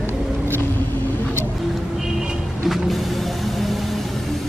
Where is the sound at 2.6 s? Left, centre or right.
Centre.